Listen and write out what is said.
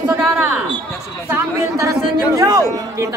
Saudara, sambil tersenyum yo, kita.